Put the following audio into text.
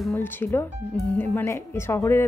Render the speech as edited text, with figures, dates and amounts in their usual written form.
ছিল, মানে শহরের।